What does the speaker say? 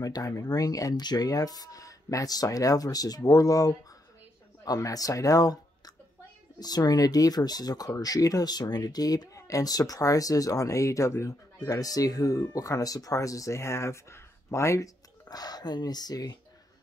My Diamond Ring, MJF, Matt Sydal versus Wardlow, Matt Sydal, Serena Deeb versus Hikaru Shida, Serena Deeb, and surprises on AEW. We got to see what kind of surprises they have. Let me see.